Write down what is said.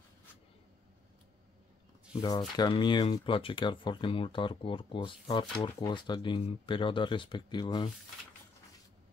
Da, chiar mie îmi place chiar foarte mult artwork-ul ăsta din perioada respectivă.